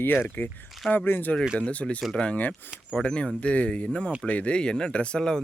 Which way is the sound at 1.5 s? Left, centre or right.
Left.